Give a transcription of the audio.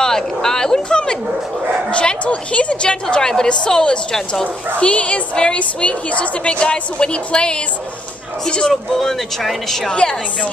I wouldn't call him a gentle, he's a gentle giant, but his soul is gentle. He is very sweet. He's just a big guy, so when he plays, he's just a little bull in the china shop. Yes.